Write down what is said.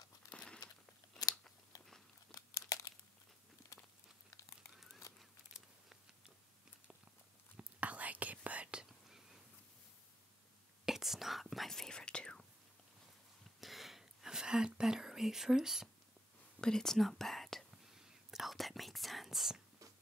I like it, but it's not my favorite too. I've had better wafers, but it's not bad. I hope that makes sense.